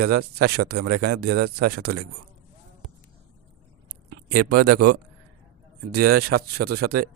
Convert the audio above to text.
2400, আমরা এখানে 2400 লিখব। এরপরে দেখো 2700 সাথে।